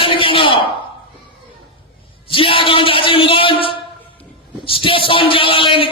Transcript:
কেন? জিয়াগঞ্জ আজিমগঞ্জ স্টেশন জ্বালালেন।